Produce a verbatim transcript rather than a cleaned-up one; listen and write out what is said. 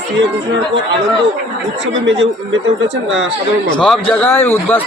CA ঘোষণার পর আনন্দ উৎসবে মেজে মেতে উঠেছেন আহ, সাধারণ মানুষ। সব জায়গায় উদ্বাস্তু।